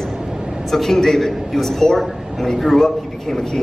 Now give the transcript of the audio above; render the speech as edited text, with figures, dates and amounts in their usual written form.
So King David, he was poor, and when he grew up, he became a king.